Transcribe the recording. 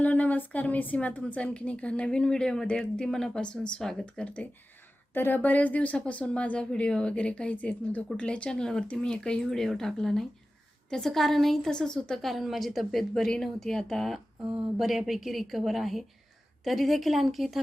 Hello नमस्कार, मी सीमा, तुमचं आणखीन एका नवीन व्हिडिओमध्ये अगदी मनापासून स्वागत करते. तर बऱ्याच दिवसापासून माझा व्हिडिओ वगैरे काहीच येत नव्हतं. कुठल्याही चॅनलवरती मी एकही व्हिडिओ टाकला नाही. त्याचं कारणही तसंच होतं, कारण माझी तब्येत बरी नव्हती. आता बऱ्यापैकी रिकवर आहे, तरी देखील आणखी.